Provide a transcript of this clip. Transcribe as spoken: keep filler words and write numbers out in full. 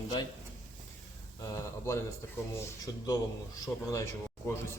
Hyundai. Е, Обладнане в такому чудовому шумопоглинаючому кожусі.